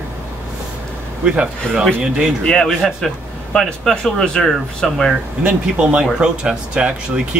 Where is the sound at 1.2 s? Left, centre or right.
Centre.